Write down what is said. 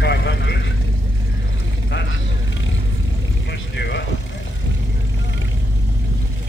500. That's much newer.